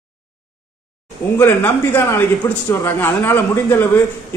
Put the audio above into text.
உங்களை நம்பி தான் நாளைக்கு பிடிச்சிட்டு வர்றாங்க. அதனால முடிந்தளவு.